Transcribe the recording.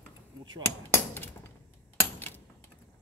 We'll try.